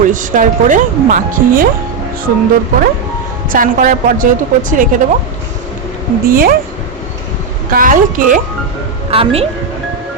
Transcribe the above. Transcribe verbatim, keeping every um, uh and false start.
পরিষ্কার করে মাখিয়ে সুন্দর করে চান করার পর যেহেতু করছি রেখে দেবো। দিয়ে কালকে আমি।